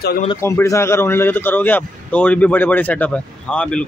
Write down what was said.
मतलब कंपटीशन अगर होने लगे तो करोगे आप? तो और भी बड़े बड़े सेटअप है। हाँ बिल्कुल।